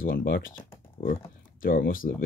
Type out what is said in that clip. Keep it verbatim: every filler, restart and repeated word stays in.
Unboxed, or throughout most of the